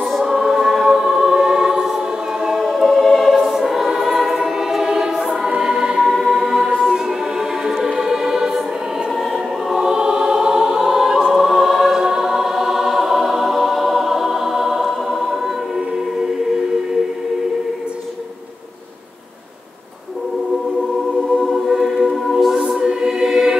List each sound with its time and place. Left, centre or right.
0.2 s choir: centre
2.6 s choir: centre
5.6 s music: centre
6.0 s music: centre
6.3 s choir: centre
7.6 s music: centre
9.7 s choir: centre
21.4 s choir: centre
21.7 s music: centre
22.8 s choir: centre